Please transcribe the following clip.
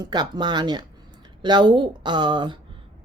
กลับมาเนี่ย แล้ว